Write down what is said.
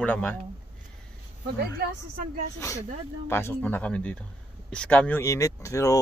Ulam ha. Mag-eyeglasses, sunglasses ka, Dad. Pasok muna kami dito. Scam yung init pero.